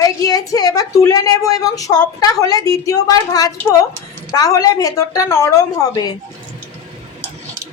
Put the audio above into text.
হয়ে গিয়েছে, এবার তুলে নেব এবং সবটা হলে দ্বিতীয়বার ভাজবো, তাহলে ভেতরটা নরম হবে।